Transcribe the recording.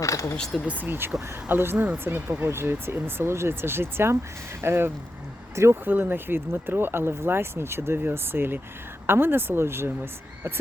Такого штибу свічку, але ж вони на це не погоджуються і насолоджуються життям в 3 хвилинах від метро, але власній чудовій оселі. А ми насолоджуємось. Оце.